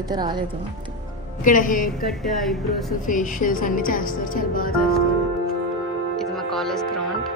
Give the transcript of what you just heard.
అయితే రాలేదు. ఇక్కడ hair cut, eyebrows, facials అన్నీ చేస్తారు, చాలా బాగా చేస్తారు. ఇది మా కాలేజ్ గ్రౌండ్.